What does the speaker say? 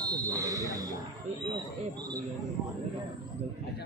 ए पकड़ो यार।